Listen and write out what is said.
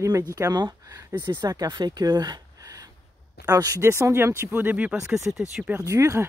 Les médicaments. Et c'est ça qui a fait que... Alors, je suis descendue un petit peu au début parce que c'était super dur.